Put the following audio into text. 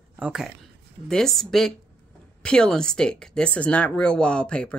Okay, this big peel and stick. This is not real wallpaper.